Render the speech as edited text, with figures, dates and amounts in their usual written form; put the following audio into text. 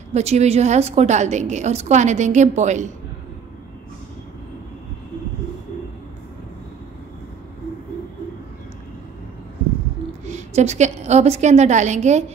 बची हुई जो है उसको डाल देंगे और उसको आने देंगे बॉयल। अब इसके अंदर डालेंगे।